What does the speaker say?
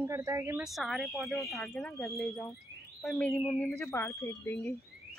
करता है कि मैं सारे पौधे उठा के ना घर ले जाऊं, पर मेरी मम्मी मुझे बाहर फेंक देंगी।